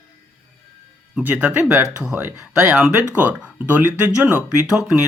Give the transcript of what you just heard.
জেতাতে ব্যর্থ হয়। তাই আম্বেদকর দলিতদের জন্য পৃথক।